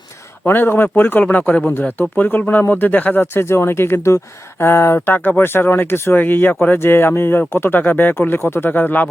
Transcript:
অনেক রকমের পরিকল্পনা করে বন্ধুরা। তো পরিকল্পনার মধ্যে দেখা যাচ্ছে যে অনেকে কিন্তু টাকা পয়সার অনেক কিছু ইয়া করে যে আমি কত টাকা ব্যয় করলে কত টাকা লাভ।